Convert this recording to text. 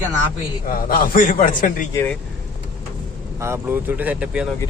40 പഠിച്ചോണ്ടിരിക്കുകയാണ്. ആ Bluetooth setup ചെയ്യാൻ നോക്കി.